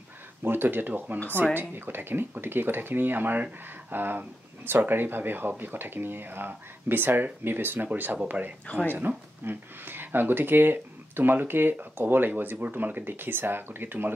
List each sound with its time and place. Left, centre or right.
0.4 s speech: right